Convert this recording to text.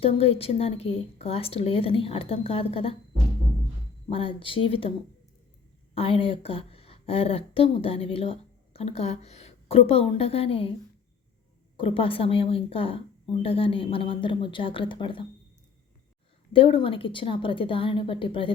ఉచితంగా ఇచ్చిన దానికి కాస్ట్ లేదని అర్థం కాదు కదా. మన జీవితము ఆయన యొక్క రక్తము దాని విలువ. కనుక కృప ఉండగానే, కృపా సమయం ఇంకా ఉండగానే మనమందరము జాగ్రత్త పడదాం. దేవుడు మనకిచ్చిన ప్రతి దానిని బట్టి ప్రతి